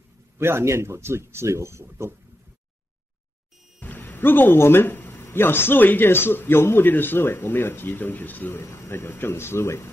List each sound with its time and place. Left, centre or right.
0.4 s speech: right
3.8 s speech: left